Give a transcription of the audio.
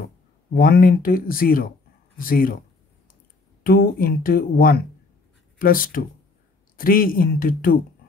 1 into 0 0, 2 into 1 plus 2, 3 into 2.